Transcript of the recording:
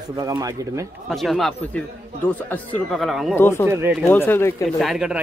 रुपये का मार्केट में, लेकिन मैं आपको सिर्फ 280 रुपये का लगाऊंगा 200 होलसेल रेट के अंदर। ये होलसेल रेट के अंदर। Tyre cutter.